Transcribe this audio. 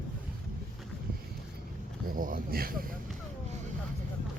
No ładnie.